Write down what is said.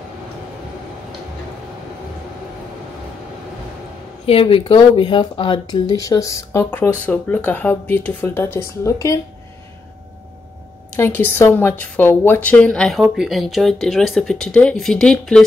Here we go, we have our delicious okro soup. Look at how beautiful that is looking. Thank you so much for watching. I hope you enjoyed the recipe today. If you did, please